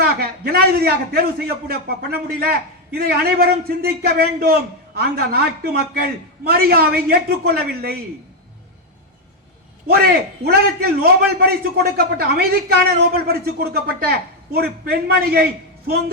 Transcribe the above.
ஜனாதிபதியாக தேர்வு பண்ண முடியல. இதை அனைவரும் சிந்திக்க வேண்டும். அந்த நாட்டு மக்கள் மரியாவை ஏற்றுக்கொள்ளவில்லை. ஒரு உலகத்தில் நோபல் பரிசு கொடுக்கப்பட்ட, அமைதிக்கான நோபல் பரிசு கொடுக்கப்பட்ட ஒரு பெண்மணியை சொந்த